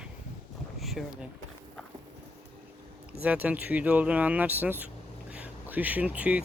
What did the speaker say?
Şöyle. Zaten tüyde olduğunu anlarsınız. Kuşun tüyü.